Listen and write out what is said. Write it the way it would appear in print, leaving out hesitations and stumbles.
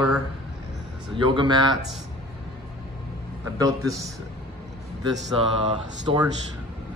Some yoga mats. I built this storage.